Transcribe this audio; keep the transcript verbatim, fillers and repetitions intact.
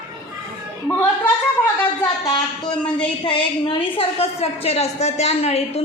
महत्त्वाच्या भागात जातात. तो म्हणजे इथं एक नळीसारखं स्ट्रक्चर असतं, त्या नळीतून.